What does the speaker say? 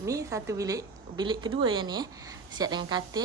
Ni satu bilik, bilik kedua yang ni eh. Siap dengan katil.